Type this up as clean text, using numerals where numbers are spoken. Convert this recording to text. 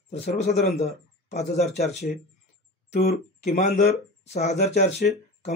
तर सर्वसाधारण दर 5400. तूर किमान दर 6400.